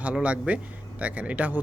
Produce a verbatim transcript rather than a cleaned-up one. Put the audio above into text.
ভালো লাগবে। দেখেন, এটা।